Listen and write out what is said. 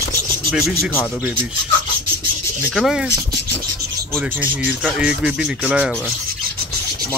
Babies दिखा दो, babies निकल आए हैं। वो देखें हीर का एक बेबी निकल आया हुआ है।